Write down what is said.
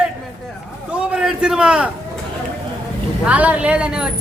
Super hit cinema. Caller లేదని.